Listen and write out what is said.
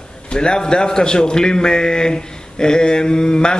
ולאו דווקא שאוכלים משהו.